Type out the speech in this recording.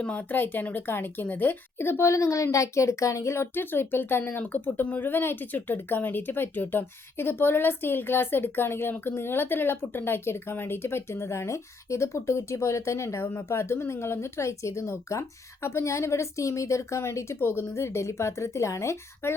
മാത്രമായിട്ടാണ് ഇവിടെ കാണിക്കുന്നത്. ഇതുപോലെ നിങ്ങൾ ഉണ്ടാക്കിയെടുക്കുകയാണെങ്കിൽ ഒറ്റ ട്രിപ്പിൽ തന്നെ നമുക്ക് പുട്ട് മുഴുവനായിട്ട് ചുട്ടെടുക്കാൻ വേണ്ടിയിട്ട് പറ്റും കേട്ടോ. ഇതുപോലുള്ള സ്റ്റീൽ ഗ്ലാസ് എടുക്കുകയാണെങ്കിൽ നമുക്ക് നീളത്തിലുള്ള പുട്ടുണ്ടാക്കിയെടുക്കാൻ വേണ്ടിയിട്ട് പറ്റുന്നതാണ്. ഇത് പുട്ടുകുറ്റി പോലെ തന്നെ ഉണ്ടാവും. അപ്പോൾ അതും നിങ്ങളൊന്ന് ട്രൈ ചെയ്ത് നോക്കാം. അപ്പോൾ ഞാനിവിടെ സ്റ്റീം ചെയ്തെടുക്കാൻ വേണ്ടിയിട്ട് പോകുന്നത് ഇഡലി പാത്രത്തിലാണ്. വെള്ളം.